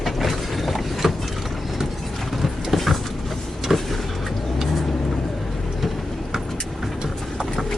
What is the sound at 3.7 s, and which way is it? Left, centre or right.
Vehicle, centre.